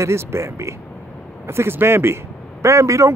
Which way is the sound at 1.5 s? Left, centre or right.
Right.